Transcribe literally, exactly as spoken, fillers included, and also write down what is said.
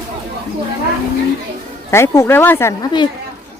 ใส่ผูกเลยว่าสันมาพี่